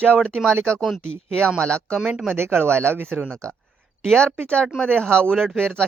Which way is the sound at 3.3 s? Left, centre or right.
Centre.